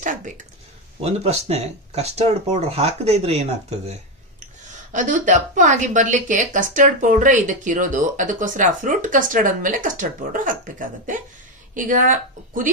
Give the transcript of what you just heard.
ಹಾಕ್ಬೇಕು. ಒಂದು ಪ್ರಶ್ನೆ, ಕಸ್ಟರ್ಡ್ ಪೌಡರ್ ಹಾಕದೇ ಇದ್ರೆ ಏನಾಗ್ತದೆ? ಅದು ದಪ್ಪ ಆಗಿ ಬರ್ಲಿಕ್ಕೆ ಕಸ್ಟರ್ಡ್ ಪೌಡ್ರೆ ಇದಕ್ಕಿರೋದು. ಅದಕ್ಕೋಸ್ಕರ ಫ್ರೂಟ್ ಕಸ್ಟರ್ಡ್ ಅಂದಮೇಲೆ ಕಸ್ಟರ್ಡ್ ಪೌಡರ್ ಹಾಕ್ಬೇಕಾಗತ್ತೆ. ಈಗ ಕುದಿ.